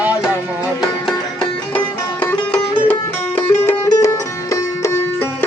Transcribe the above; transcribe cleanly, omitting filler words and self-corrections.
আমার।